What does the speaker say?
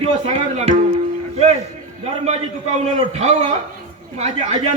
दिवस सांगायला लागलो. ए धर्माजी तुका उन्हाला ठाव हा. माझ्या आज्या.